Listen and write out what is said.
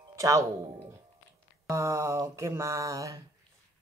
Chao. Oh, qué mal.